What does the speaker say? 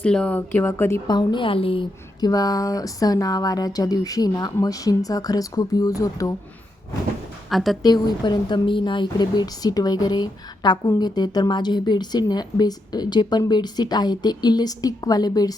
असलं किंवा कधी पाहुणे आले किंवा सणावाराच्या दिवशी ना मशीनचा खरंच खूप यूज होतो. आता ते होईपर्यंत मी ना इकडे बेडशीट वगैरे टाकून घेते. तर माझे हे बेडशीट जे पण बेडशीट आहे ते इलेस्टिकवाले.